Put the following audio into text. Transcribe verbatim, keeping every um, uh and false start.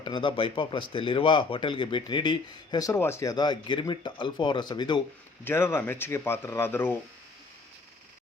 ಪಟ್ಟಣದ ಬೈಪಾಸ್ ರಸ್ತೆಯಲ್ಲಿರುವ ಹೋಟೆಲ್ಗೆ ಭೇಟಿ ನೀಡಿ ಹೆಸರುವಾಸಿಯಾದ ಗಿರ್ಮಿಟ್ ಅಲ್ಪಾಹಾರ ಸವಿದು ಜನರ ಮೆಚ್ಚುಗೆ ಪಾತ್ರರಾದರು.